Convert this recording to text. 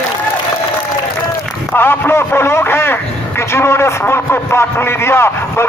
आप लोग वो लोग हैं कि जिन्होंने इस मुल्क को बांट नहीं दिया।